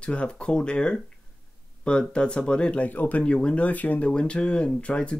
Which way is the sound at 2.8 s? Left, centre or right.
Left.